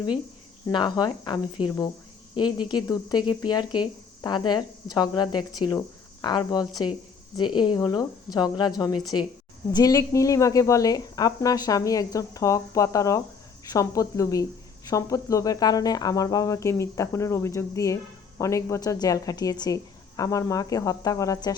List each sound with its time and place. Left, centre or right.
0.7 s speech: centre